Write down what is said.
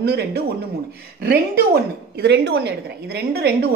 1 2 1 3 2 1. இது 2 1 எடுக்கிறேன். இது 2 2.